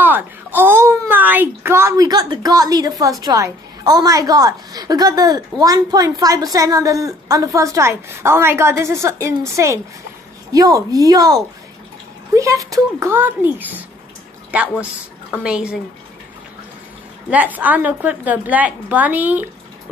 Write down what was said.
Oh my god, we got the godly the first try. Oh my god, we got the 1.5% on the first try. Oh my god, this is so insane. Yo, yo, we have two godlies. That was amazing. Let's unequip the black bunny.